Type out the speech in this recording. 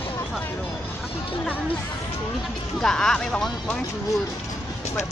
Aku iki langsing. Enggak, memang wong dhuwur. Kayak.